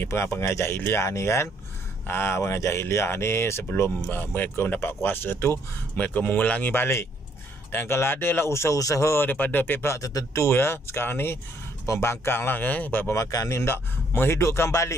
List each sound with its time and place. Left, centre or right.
0.0 s speech: left
9.8 s speech: left
13.1 s speech: left